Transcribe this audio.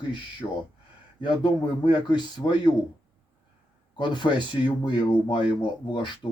Що. Я думаю, ми якось свою конфесію миру маємо влаштувати.